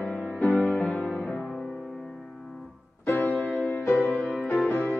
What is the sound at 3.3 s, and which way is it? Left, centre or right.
Music, left.